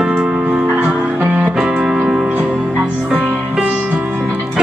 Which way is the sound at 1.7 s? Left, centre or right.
Centre.